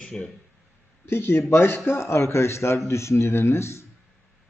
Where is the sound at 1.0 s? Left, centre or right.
Left.